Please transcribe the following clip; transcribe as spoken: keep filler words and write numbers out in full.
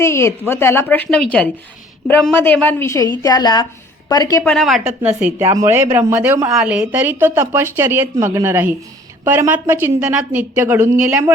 येत व त्याला प्रश्न विचारीत. ब्रह्मदेवांविषयी त्याला परकेपणा वाटत नसे. त्यामुळे ब्रह्मदेव आले तरी तो तपश्चर्येत मग्न राही. परमात्म चिंतनात नित्य गढून गेल्यामुळे.